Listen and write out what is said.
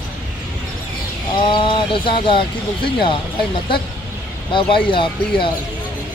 អឺដោយសារតែ kickboxing វាយមួយទឹកបើវាយពី